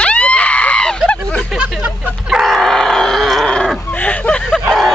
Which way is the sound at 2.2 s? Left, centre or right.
Centre.